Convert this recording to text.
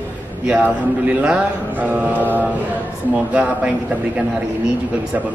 Ya, alhamdulillah, semoga apa yang kita berikan hari ini juga bisa.